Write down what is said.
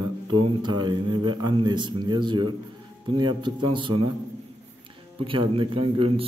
doğum tarihini ve anne ismini yazıyor. Bunu yaptıktan sonra bu kağıdın ekran görüntüsü.